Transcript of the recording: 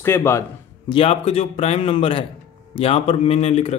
उसके बाद ये आपके जो प्राइम नंबर है, यहाँ पर मैंने लिख रखा।